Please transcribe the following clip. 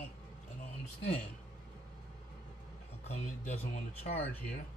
I don't understand. How come it doesn't want to charge here?